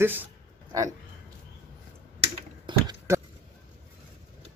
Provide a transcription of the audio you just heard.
This and.